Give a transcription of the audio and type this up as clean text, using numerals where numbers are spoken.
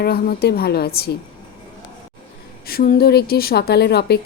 রহমতে ভালো আছি। সুন্দর একটি সকালের অপেক্ষা।